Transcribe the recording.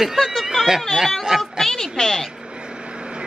Put the phone in our little fanny pack.